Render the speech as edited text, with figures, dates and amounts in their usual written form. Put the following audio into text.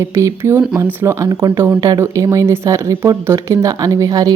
చెప్పి ప్యూన్ మనసులో అనుకుంటూ ఉంటాడు. ఏమైంది సార్, రిపోర్ట్ దొరికిందా అని విహారీ.